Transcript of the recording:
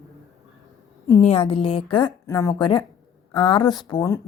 ഇനി അതിലേക്ക് നമുക്കൊരു 6 സ്പൂൺ